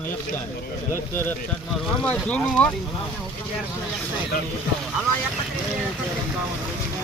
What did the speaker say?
61 10 61માં. આમાં જૂનું હો.